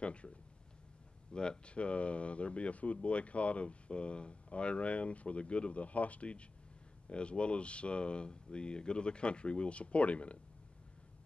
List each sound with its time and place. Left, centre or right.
0.0 s speech: left
1.3 s speech: left
7.1 s speech: left